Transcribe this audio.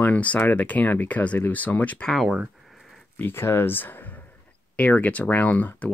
One side of the can because they lose so much power because air gets around the